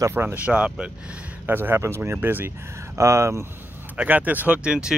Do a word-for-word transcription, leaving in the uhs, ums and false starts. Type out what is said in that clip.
Stuff around the shop, but that's what happens when you're busy. Um, I got this hooked into